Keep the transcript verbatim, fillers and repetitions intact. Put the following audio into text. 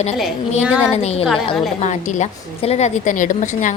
മീനിന്റെ തന്നെ നെയ്യല്ലേ, അതുകൊണ്ട് മാറ്റില്ല. ചിലർ അതിൽ തന്നെ ഇടും. പക്ഷെ ഞങ്ങൾ.